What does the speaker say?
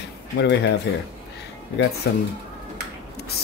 What do we have here? We got some